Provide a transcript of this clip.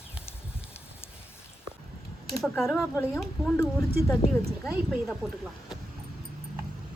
இப்போ கருவேப்பிலையும் பூண்டு உரித்து தட்டி வச்சுருக்கேன். இப்போ இதை போட்டுக்கலாம்.